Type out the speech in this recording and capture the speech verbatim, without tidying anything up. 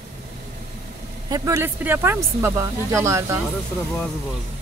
Hep böyle espri yapar mısın baba videolarda? Ara sıra boğazı boğazı.